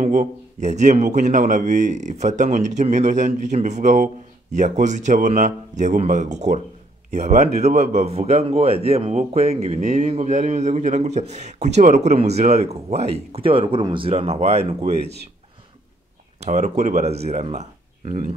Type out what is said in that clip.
Nubwo yagiye mu bukwe, ntabwo nabifata ngo ngire icyo mbihindura cyangwa ngire icyo mbivugaho. Yakoze icyo abona yagombaga gukora. Ibi abandi rero bavuga ngo yagiye mu bukwe, ngo ibi n'ibi, ngo byari bimeze gutya na gutya. Kuki abarokore muzirana ariko? Why? Kuki abarokore muzirana? Why? Ni ukubera iki abarokore barazirana?